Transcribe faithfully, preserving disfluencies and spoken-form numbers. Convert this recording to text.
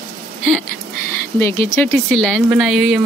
देखिए छोटी सी लाइन बनाई हुई है।